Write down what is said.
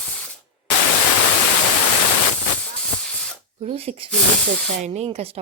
ఇప్పుడు 6 విజిల్స్ వచ్చాయండి. ఇంకా స్టవ్